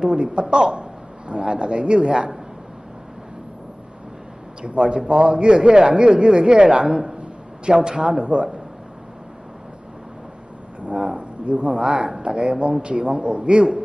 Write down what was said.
拄伫腹肚，来，大家扭起来，一步一步扭起来人，扭袂起来人，交叉就好。啊，扭看觅，大家往前往后扭。